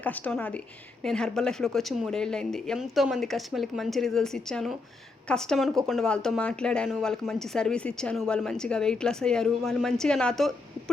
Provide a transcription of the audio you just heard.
కష్టం నాది. నేను హెర్బల్ లైఫ్లోకి వచ్చి 3 ఏళ్ళు అయింది. ఎంతోమంది కస్టమర్లకి మంచి రిజల్ట్స్ ఇచ్చాను. కష్టం అనుకోకుండా వాళ్ళతో మాట్లాడాను, వాళ్ళకి మంచి సర్వీస్ ఇచ్చాను, వాళ్ళు మంచిగా వెయిట్ లాస్ అయ్యారు, వాళ్ళు మంచిగా నాతో ఇప్పుడు.